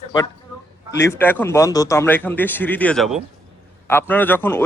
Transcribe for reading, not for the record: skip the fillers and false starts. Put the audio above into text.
But লিফটটা এখন বন্ধ, তো আমরা এখান দিয়ে সিঁড়ি দিয়ে যাব। আপনারা যখন